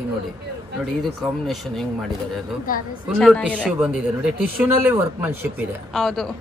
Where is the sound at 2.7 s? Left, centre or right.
Left.